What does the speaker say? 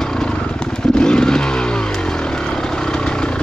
(no speech)